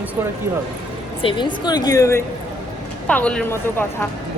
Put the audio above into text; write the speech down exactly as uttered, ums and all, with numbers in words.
করে কি হবে? সেভিংস করে কি হবে? পাগলের মতো কথা।